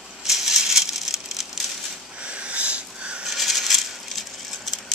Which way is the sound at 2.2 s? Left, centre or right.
Right.